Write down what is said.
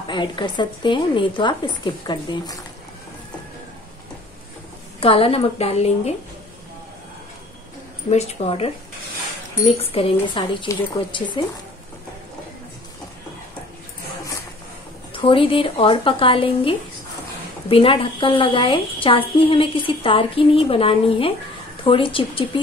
Add कर सकते हैं, नहीं तो आप स्किप कर दें। काला नमक डाल लेंगे, मिर्च पाउडर। मिक्स करेंगे सारी चीज़ों को अच्छे से। थोड़ी देर और पका लेंगे बिना ढक्कन लगाए। चाशनी हमें किसी तार की नहीं बनानी है, थोड़ी चिपचिपी।